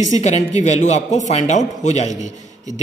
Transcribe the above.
Current की value आपको find out हो जाएगी।